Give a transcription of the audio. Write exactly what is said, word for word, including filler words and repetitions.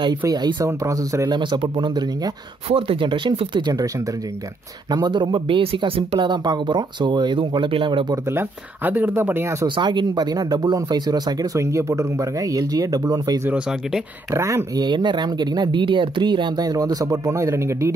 I five i seven processor எல்லாமே support பண்ணணும் தெரிஞ்சுங்க. Fourth generation, fifth generation தெரிஞ்சுங்க. நம்ம வந்து ரொம்ப பேசிக்காக சிம்பிளாக தான் பார்க்க போகிறோம். ஸோ எதுவும் குழப்பிலாம் விட போகிறதில்ல. அதுக்கடுத்து பார்த்தீங்கன்னா ஸோ சாக்கெட்னு பார்த்தீங்கன்னா double one five zero socket. So இங்கே போட்டிருக்கும் பாருங்க, L G A double one five zero socket. RAM என்ன ரேம்னு கேட்டிங்கன்னா TTR three RAM தான் இதில் வந்து சப்போர்ட் பண்ணும். இதில் நீங்கள்.